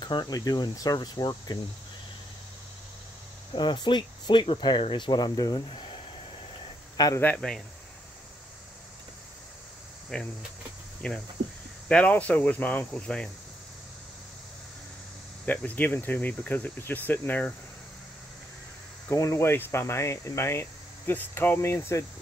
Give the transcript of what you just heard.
Currently doing service work and fleet repair is what I'm doing out of that van. And, you know, that also was my uncle's van that was given to me because it was just sitting there going to waste by my aunt. And my aunt just called me and said,